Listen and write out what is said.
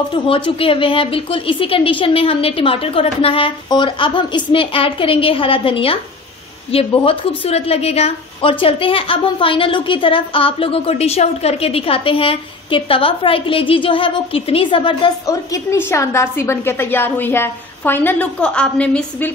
हो चुके हुए हैं। बिल्कुल इसी कंडीशन में हमने टमाटर को रखना है। और अब हम इसमें ऐड करेंगे हरा धनिया, ये बहुत खूबसूरत लगेगा। और चलते हैं अब हम फाइनल लुक की तरफ। आप लोगों को डिश आउट करके दिखाते हैं कि तवा फ्राई कलेजी जो है वो कितनी ज़बरदस्त और कितनी शानदार सी बनके तैयार हुई है। फाइनल लुक को आपने मिस बिल्कुल।